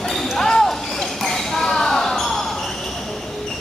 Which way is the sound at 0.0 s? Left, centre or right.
Centre.